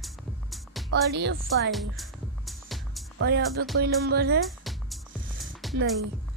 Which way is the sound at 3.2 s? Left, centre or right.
Right.